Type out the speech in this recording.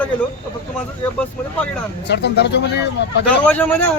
गेलो तर फक्त माझं या बसमध्ये पाकिट आणलं. चढताना दरवाजामध्ये? दरवाजामध्ये.